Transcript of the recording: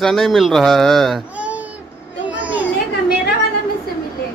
नहीं मिल रहा है। तुमको मिलेगा, मेरा वाला में से मिलेगा।